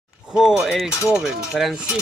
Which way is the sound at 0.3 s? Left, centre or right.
Centre.